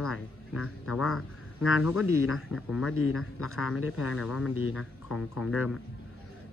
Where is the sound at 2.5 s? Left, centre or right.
Centre.